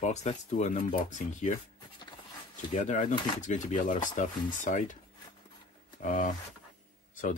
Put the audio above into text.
Box. Let's do an unboxing here together. I don't think it's going to be a lot of stuff inside. So